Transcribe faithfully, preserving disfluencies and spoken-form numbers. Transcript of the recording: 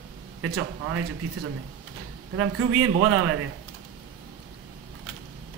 됐죠? 아, 이제 비슷해졌네. 그 다음 그 위엔 뭐가 나와야 돼요?